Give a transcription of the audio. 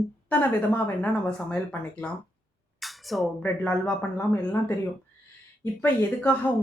எத்தனை விதமாக வேணால் நம்ம சமையல் பண்ணிக்கலாம். ஸோ ப்ரெட்டில் அல்வா பண்ணலாம், எல்லாம் தெரியும். இப்போ எதுக்காக?